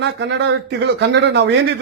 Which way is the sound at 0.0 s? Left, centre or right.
Right.